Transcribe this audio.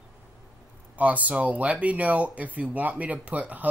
Also, let me know if you want me to put